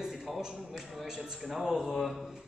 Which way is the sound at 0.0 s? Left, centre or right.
Centre.